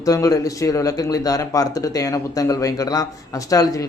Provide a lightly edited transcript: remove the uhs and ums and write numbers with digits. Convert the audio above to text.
புத்தகங்கள் ரிலீஸ் செய்கிற விளக்கங்களை தாரம் பார்த்துட்டு தேவையான புத்தகங்கள் வாங்கிக்கிடலாம். அஸ்ட்ராலஜிக்கல்.